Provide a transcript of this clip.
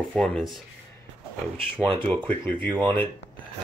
Performance. I just want to do a quick review on it.